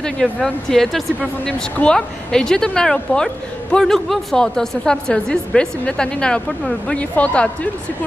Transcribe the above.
Një vend tjetër, si përfundim shkuam, e gjetëm në aeroport, por nuk bëm foto, se thamë seriozisht, zbresim ne tani në aeroport me bë një foto aty, sikur.